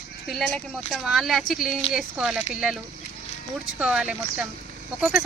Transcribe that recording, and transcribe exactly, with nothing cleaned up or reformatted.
పిల్లలకి మొత్తం వాళ్ళే వచ్చి క్లీన్ చేసుకోవాలి, పిల్లలు ఊడ్చుకోవాలి మొత్తం. ఒక్కొక్క.